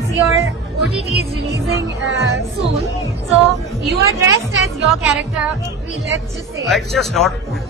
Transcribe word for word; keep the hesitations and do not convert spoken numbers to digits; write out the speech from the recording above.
Your O T T is releasing uh, soon, so you are dressed as your character. We let's just say. It's just not.